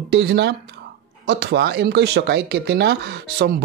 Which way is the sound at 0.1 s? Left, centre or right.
Right.